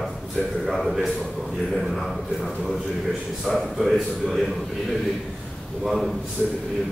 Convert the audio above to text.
U centar grada besplatno jer nema naplate nakon određenih večernjih sati. To je recimo bila jedna od primjedbi. Uglavnom sve te primjedbe.